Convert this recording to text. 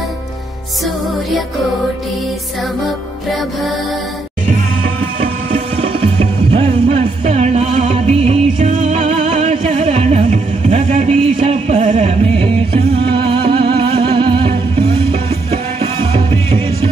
सूर्यकोटि समप्रभ. ಧರ್ಮಸ್ಥಳಾಧೀಶ ಶರಣಂ ಜಗದೀಶ ಪರಮೇಶ.